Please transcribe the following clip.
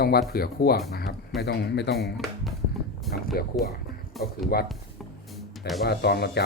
ต้องวัดเผื่อขั้วนะครับ ไม่ต้อง ทำเผื่อขั้วก็คือวัด แต่ว่าตอนเราจะ